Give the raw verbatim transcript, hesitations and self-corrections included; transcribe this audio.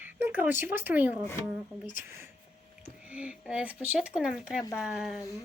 Ну, коротше, просто мої уроки робити. Е, Спочатку нам треба.